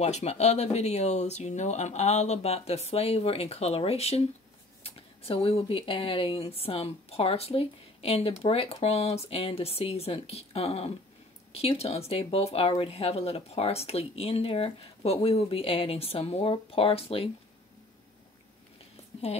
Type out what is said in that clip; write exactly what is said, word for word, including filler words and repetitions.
Watch my other videos, you know I'm all about the flavor and coloration. So we will be adding some parsley and the breadcrumbs and the seasoned um, croutons. They both already have a little parsley in there, but we will be adding some more parsley. Okay.